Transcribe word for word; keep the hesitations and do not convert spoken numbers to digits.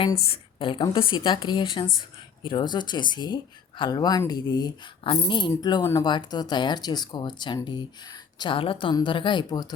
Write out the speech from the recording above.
Friends, welcome to Seetha Creations. ఈరోజు వచ్చేసి హల్వా అండి. ఇది అన్నీ ఇంట్లో ఉన్న వాటితో తయారు చేసుకోవచ్చండి. చాలా తొందరగా అయిపోతుంది.